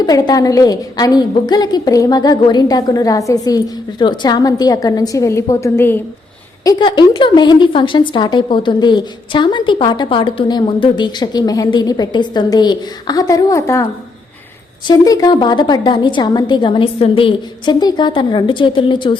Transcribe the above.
పెడతానులే అని బుగ్గలకి ప్రేమగా గోరింటాకును రాసేసి చామంతి అక్కడి నుంచి వెళ్ళిపోతుంది. ఇక ఇంట్లో మెహందీ ఫంక్షన్ స్టార్ట్ అయిపోతుంది. చామంతి పాట పాడుతూనే ముందు దీక్షకి మెహందీని పెట్టేస్తుంది. ఆ తరువాత చంద్రిక బాధపడ్డాన్ని చామంతి గమనిస్తుంది. చంద్రిక తన రెండు చేతుల్ని చూస్తూ.